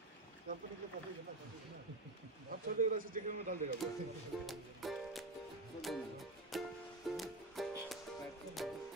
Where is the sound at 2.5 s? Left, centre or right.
Right.